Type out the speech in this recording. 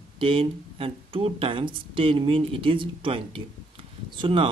10, and 2 times 10 mean it is 20. So now